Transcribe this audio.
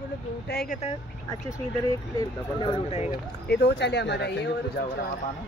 उठाएगा तो अच्छे से इधर एक लेवल उठाएगा। ये दो चाले हमारा ये और।